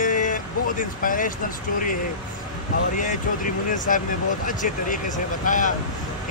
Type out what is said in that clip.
बहुत inspirational story है और ये चौधरी मुनीर साहब ने बहुत अच्छे तरीके से बताया।